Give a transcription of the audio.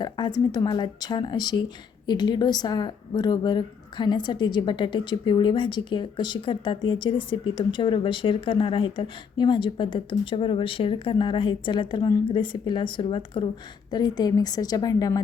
तर आज मी तुम्हाला छान अशी इडली डोसा बरोबर खाण्यासाठी जी बटाट्याची पिवळी भाजी कशी करतात याची रेसिपी तुमच्याबरोबर शेअर करणार आहे. तर मी माझी पद्धत तुमच्याबरोबर शेअर करणार आहे. चला तर मग रेसिपीला सुरुवात करू. तर इथे मिक्सरच्या भांड्यामध्ये.